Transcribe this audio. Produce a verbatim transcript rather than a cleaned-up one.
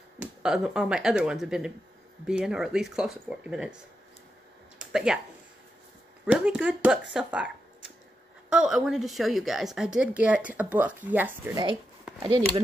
All my other ones have been being, or at least close to forty minutes. But yeah, really good book so far. Oh, I wanted to show you guys. I did get a book yesterday. I didn't even